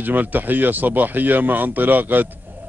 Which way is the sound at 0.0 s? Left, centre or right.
Right.